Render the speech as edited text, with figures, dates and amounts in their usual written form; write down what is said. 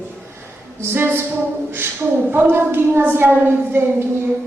Zespół Szkół Ponadgimnazjalnych w Dębnie.